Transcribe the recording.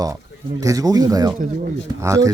돼지고기인가요? 돼지고기. 아,